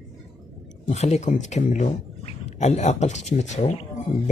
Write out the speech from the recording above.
نخليكم تكملوا على الأقل تتمتعوا.